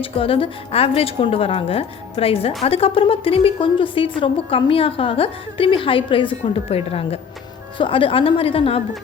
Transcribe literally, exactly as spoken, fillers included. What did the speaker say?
அதாவது ஆவரேஜ் கொண்டு வராங்க ப்ரைஸை. அதுக்கப்புறமா திரும்பி கொஞ்சம் சீட்ஸ் ரொம்ப கம்மியாக ஆக திரும்பி ஹை ப்ரைஸுக்கு கொண்டு போயிடுறாங்க. ஸோ அது அந்த மாதிரி தான் நான் புக்.